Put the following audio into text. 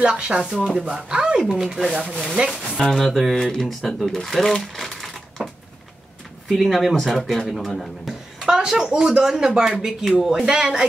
Black siya. So, di ba? Ay, bumili talaga ako niyan. Next! Another instant noodles. Pero, feeling namin masarap kaya kinuha namin. Parang siyang udon na barbecue. And then, I